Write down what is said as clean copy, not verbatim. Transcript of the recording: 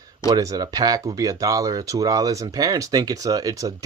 What is it? A pack would be $1 or $2, and parents think it's a